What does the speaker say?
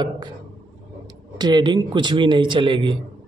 तक ट्रेडिंग कुछ भी नहीं चलेगी।